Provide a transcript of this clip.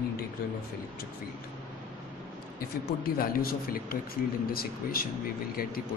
Integral of electric field. If we put the values of electric field in this equation, we will get the